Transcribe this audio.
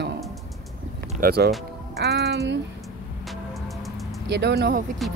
No. That's all? You don't know how to keep